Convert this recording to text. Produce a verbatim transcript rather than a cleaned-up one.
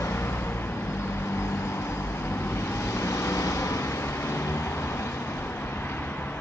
(no speech)